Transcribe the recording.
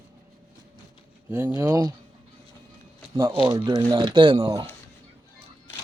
Yan yung na-order natin, oh.